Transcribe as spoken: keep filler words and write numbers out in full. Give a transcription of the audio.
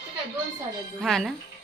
काय दोन साड्या. हा ना.